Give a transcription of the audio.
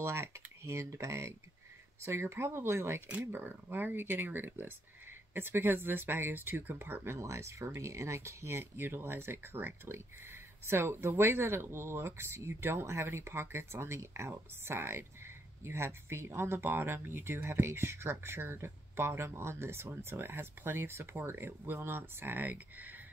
Black handbag. So you're probably like, Amber, why are you getting rid of this? It's because this bag is too compartmentalized for me and I can't utilize it correctly. So the way that it looks, you don't have any pockets on the outside. You have feet on the bottom. You do have a structured bottom on this one, so it has plenty of support. It will not sag.